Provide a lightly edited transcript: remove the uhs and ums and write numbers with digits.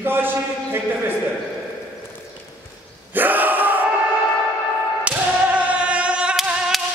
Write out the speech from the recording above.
Kaeshi tek nefeste.